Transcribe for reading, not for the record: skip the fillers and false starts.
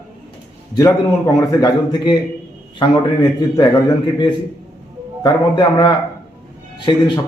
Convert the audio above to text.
জেলা তৃণমূল কংগ্রেসের গাজল থেকে সাংগঠনিক নেতৃত্ব 11 জনকে পেয়েছি। তার মধ্যে আমরা সেই দিন।